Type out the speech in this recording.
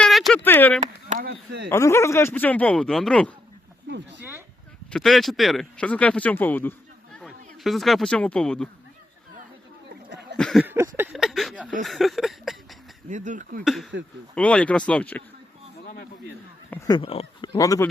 4-4. Андрюха, що скажеш по цьому поводу, Андрюх? 4-4. Що ти скажеш по цьому поводу? Що ти скажеш по цьому поводу? Не дуркуй, посипи. Володя красавчик. Главное.